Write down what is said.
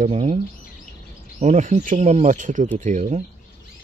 어느 한쪽만 맞춰줘도 돼요.